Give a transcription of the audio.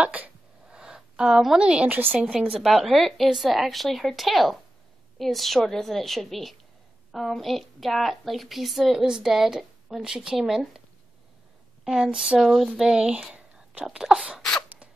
One of the interesting things about her is that actually her tail is shorter than it should be. It got, like, a piece of it was dead when she came in, and so they chopped it off.